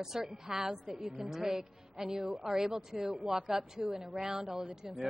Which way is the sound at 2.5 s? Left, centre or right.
Centre.